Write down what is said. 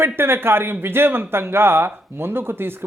పెట్టిన కార్యం విజయవంతంగా ముందుకు తీసుకు.